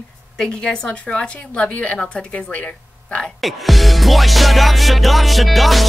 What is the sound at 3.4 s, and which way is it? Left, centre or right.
Music, centre.